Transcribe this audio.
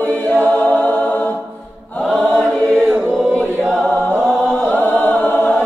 Аллилуйя.